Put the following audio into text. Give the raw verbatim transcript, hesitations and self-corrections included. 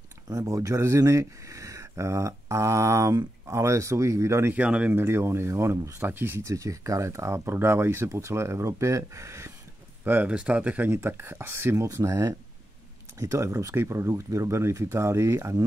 Nebo Gersini, a, ale jsou jich vydaných, já nevím, miliony, jo, nebo statisíce těch karet a prodávají se po celé Evropě. Ve, ve státech ani tak asi moc ne. Je to evropský produkt vyrobený v Itálii a.